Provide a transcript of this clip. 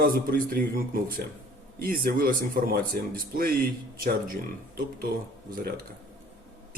Одразу пристрій увімкнувся. І з'явилася інформація на дисплеї Charging, тобто зарядка.